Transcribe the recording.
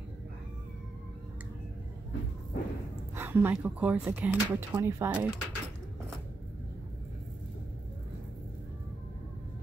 Michael Kors again for 25.